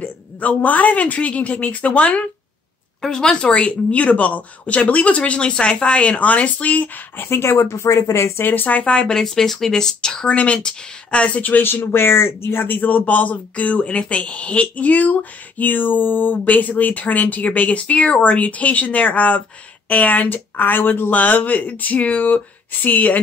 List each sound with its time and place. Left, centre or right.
0.0 s speech: left
3.0 s speech: centre; by 6.9 s left
7.2 s speech: left
7.4 s speech: left
8.4 s speech: left; by 10.2 s centre
10.2 s speech: left
11.7 s speech: left